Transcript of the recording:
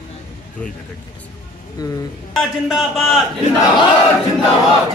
जिंदाबाद जिंदाबाद जिंदाबाद।